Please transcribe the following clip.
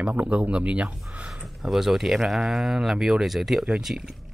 Móc động cơ khung gầm như nhau. Vừa rồi thì em đã làm video để giới thiệu cho anh chị.